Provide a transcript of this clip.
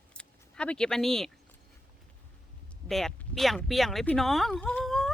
ถ้าไปเก็บอันนี้ แดดเปรี้ยงเปรี้ยงเลยพี่น้องฮ้อ